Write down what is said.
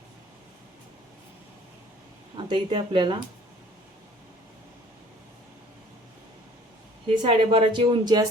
आता इथे आपल्याला ही 12.5ची उंची.